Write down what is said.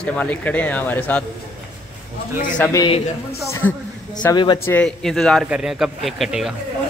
के मालिक खड़े हैं हमारे साथ। सभी बच्चे इंतज़ार कर रहे हैं कब केक कटेगा।